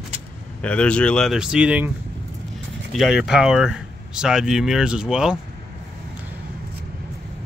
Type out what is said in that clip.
Yeah, there's your leather seating. You got your power side view mirrors as well.